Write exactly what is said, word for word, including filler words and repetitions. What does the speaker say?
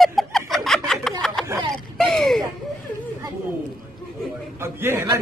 अब ये है ना।